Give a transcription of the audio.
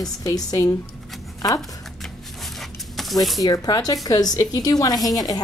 Is facing up with your project, because if you do want to hang it, it